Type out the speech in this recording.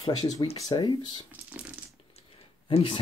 Flesh is weak saves. Any